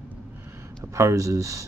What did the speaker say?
Opposes.